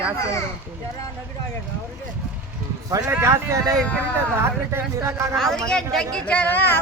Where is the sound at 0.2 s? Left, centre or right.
Left.